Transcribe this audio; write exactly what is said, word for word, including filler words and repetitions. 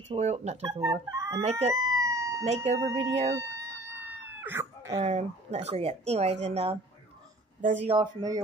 Tutorial, not tutorial, a makeup makeover video. Um, not sure yet. Anyways, and uh, those of y'all are familiar.